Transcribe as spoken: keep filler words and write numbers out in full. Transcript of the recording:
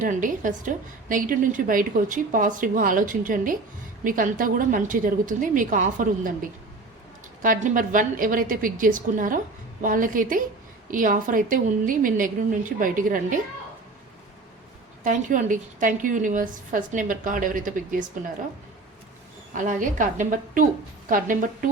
రండి. First negative నుంచి బయటకు వచ్చి పాజిటివ్గా ఆలోచించండి. మీకు అంతా కూడా మంచి జరుగుతుంది. మీకు ఆఫర్ ఉందండి. Card number one ఎవరైతే పిక్ చేసుకున్నారో వాళ్ళకైతే ఈ ఆఫర్ అయితే ఉంది. మీరు నెగిటివ్ నుంచి బయటికి రండి. Thank you అండి. Thank you universe. First number card ఎవరైతే పిక్ చేసుకున్నారో, అలాగే card number two, card number two.